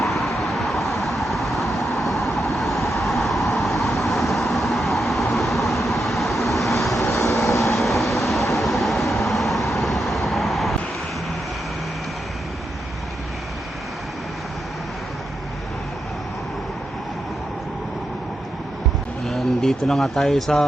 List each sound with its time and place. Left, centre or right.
0.0 s vehicle: centre
7.0 s vehicle: left
7.8 s vehicle: centre
19.2 s speech: centre